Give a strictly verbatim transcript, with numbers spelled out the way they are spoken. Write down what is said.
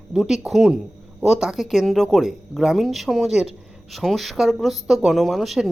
দুটি খুন ও তাকে কেন্দ্র করে গ্রামীণ সমাজের সংস্কারগ্রস্ত গণমানসের।